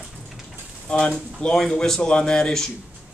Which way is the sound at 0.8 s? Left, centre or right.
Left.